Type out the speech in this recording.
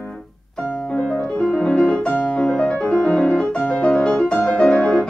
(no speech)